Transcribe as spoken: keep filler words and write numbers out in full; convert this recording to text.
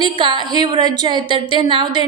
हे व्रत जे आहे तर ते नाव.